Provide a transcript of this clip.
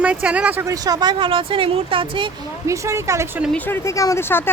My channel. আশা করি সবাই ভালো আছেন। এই মুহূর্তে আছে মিশরি কালেকশনে। মিশরি থেকে আমাদের সাথে।